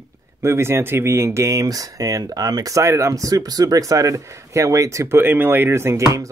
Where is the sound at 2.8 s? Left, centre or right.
Right.